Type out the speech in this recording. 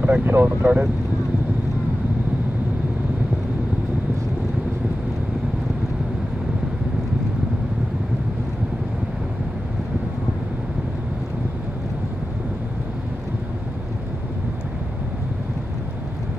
Chill started.